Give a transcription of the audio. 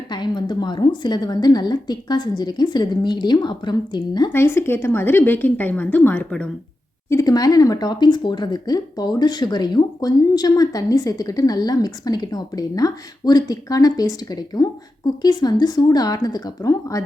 Time வந்து மாறும். சிலது வந்து நல்லா திக்காக செஞ்சுருக்கேன், சிலது மீடியம், அப்புறம் தின்னு. சைஸுக்கு ஏற்ற மாதிரி பேக்கிங் டைம் வந்து மாறுபடும். இதுக்கு மேலே நம்ம டாப்பிங்ஸ் போடுறதுக்கு பவுடர் சுகரையும் கொஞ்சமாக தண்ணி சேர்த்துக்கிட்டு நல்லா மிக்ஸ் பண்ணிக்கிட்டோம் அப்படின்னா ஒரு திக்கான பேஸ்ட் கிடைக்கும். குக்கீஸ் வந்து சூடு ஆறுனதுக்கப்புறம் அது.